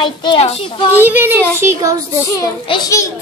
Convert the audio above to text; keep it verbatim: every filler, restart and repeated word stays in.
Right there. Even if she goes this way. If she.